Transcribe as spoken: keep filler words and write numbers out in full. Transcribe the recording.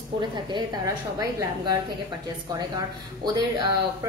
পরে থাকে তারা সবাই গ্ল্যাম গার্ল থেকে পারচেস করে, কারণ ওদের।